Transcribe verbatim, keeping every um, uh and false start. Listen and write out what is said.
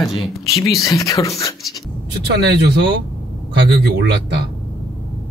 집이 있어야 결혼하지. 추천해줘서 가격이 올랐다.